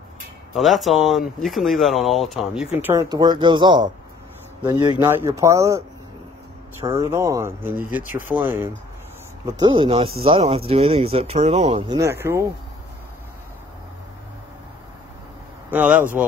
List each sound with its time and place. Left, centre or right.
0.6 s speech: centre
2.8 s speech: centre
4.9 s speech: centre; by 12.0 s right
12.0 s speech: centre
15.7 s speech: centre